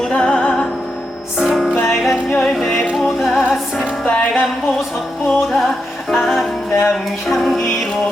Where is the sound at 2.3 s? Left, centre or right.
Centre.